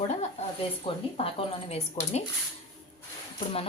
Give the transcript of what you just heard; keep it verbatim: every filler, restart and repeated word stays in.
కూడా వేసుకోండి, పాకంలోనే వేసుకోండి. ఇప్పుడు మనం.